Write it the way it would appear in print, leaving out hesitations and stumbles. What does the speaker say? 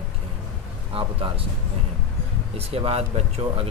रखे हैं, आप उतार सकते हैं। इसके बाद बच्चों।